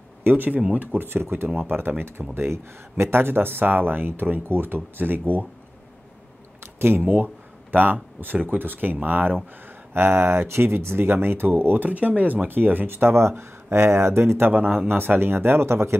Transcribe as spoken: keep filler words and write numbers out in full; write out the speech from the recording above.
Eu tive muito curto-circuito num apartamento que eu mudei. Metade da sala entrou em curto, desligou, queimou, tá? Os circuitos queimaram. Uh, tive desligamento outro dia mesmo aqui. A gente tava, é, a Dani estava na, na salinha dela, eu estava aqui.